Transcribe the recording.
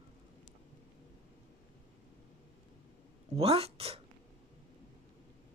What?